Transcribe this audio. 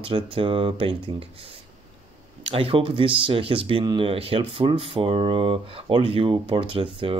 Painting. I hope this has been helpful for all you portrait